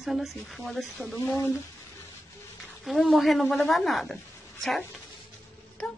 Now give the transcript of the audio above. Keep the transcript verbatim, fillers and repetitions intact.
Pensando assim, foda-se todo mundo. Vou morrer, não vou levar nada, certo? Então,